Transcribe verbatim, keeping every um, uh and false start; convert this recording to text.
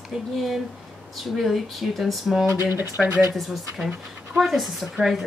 Again, it's really cute and small. Didn't expect that this was kind of quite as a surprise.